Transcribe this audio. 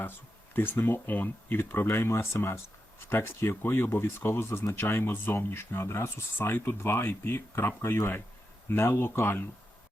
Тиснемо ON і відправляємо SMS, в тексті якої обов'язково зазначаємо зовнішню адресу сайту 2ip.ua, не локальну.